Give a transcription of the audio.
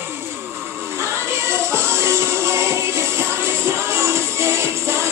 I'm beautiful in my way, 'cause God makes no mistakes.